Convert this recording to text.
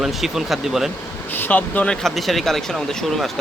Chiffon খাদ্য বলেন, সব ধরনের খাদ্য শাড়ি কালেকশন আমাদের শোরুমে আসতে।